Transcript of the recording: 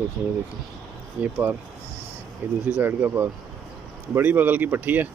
देखें, ये देखें, ये पर, ये दूसरी साइड का पर, बड़ी बगल की पट्टी है।